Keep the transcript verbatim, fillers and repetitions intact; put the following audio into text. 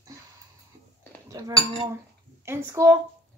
They're very warm. In school.